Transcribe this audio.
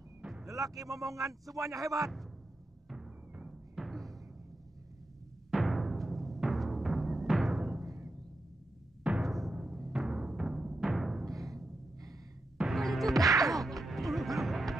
Lelaki momongan semuanya hebat. Boleh juga.